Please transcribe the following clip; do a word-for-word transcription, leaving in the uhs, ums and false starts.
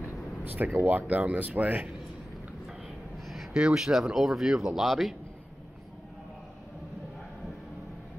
Let's take a walk down this way. Here we should have an overview of the lobby.